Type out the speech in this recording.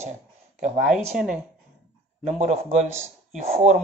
છે કે વાય છે ને, number of girls A four.